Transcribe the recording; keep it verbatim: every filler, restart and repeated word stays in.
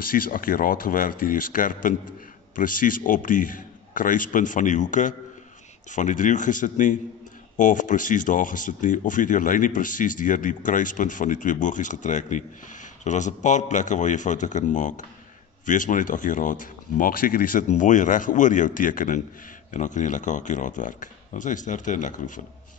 Presies akkuraat gewerk deur jou skerppunt presies op die kruispunt van die hoeke van die driehoek gesit nie, of presies daar gesit nie, of jy het jou lyn nie presies deur die kruispunt van die twee bogies getrek nie. So daar's 'n paar plekke waar jy foute kan maak. Wees maar net akkuraat. Maak seker jy sit mooi reg oor jou tekening en dan kan jy lekker akkuraat werk. Dan sê sterkte en lekker oefen.